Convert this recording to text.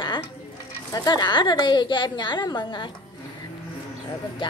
Phải có đỏ ra đi cho em nhỏ nó mừng rồi. Rồi mình.